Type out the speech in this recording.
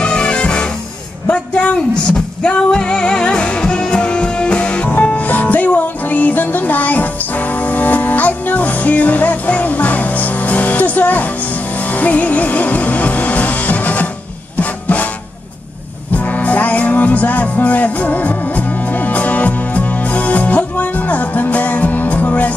But don't go in. They won't leave in the night. I've no fear that they might desert me. Diamonds are forever. Hold one up and then caress.